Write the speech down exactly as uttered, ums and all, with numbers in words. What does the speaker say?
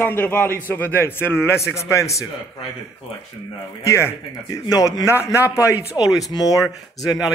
Valley is over there. It's a little less expensive. Some of it's a private collection, though. We have Yeah. everything that's for sale. No, Na- Napa it's always more than.